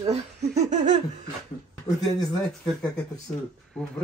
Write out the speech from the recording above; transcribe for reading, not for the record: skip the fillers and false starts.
Вот я не знаю теперь, как это все убрать.